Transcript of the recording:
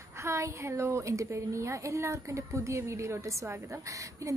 Hi hello, എന്റെ പേര് നിയ. എല്ലാവർക്കും എന്റെ പുതിയ വീഡിയോയിലോട്ട് സ്വാഗതം. പിന്നെ